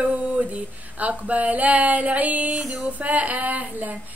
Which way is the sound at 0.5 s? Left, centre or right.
Right.